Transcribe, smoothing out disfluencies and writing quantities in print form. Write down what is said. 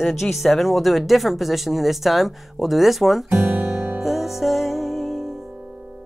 And a G7. We'll do a different position this time. We'll do this one. The same.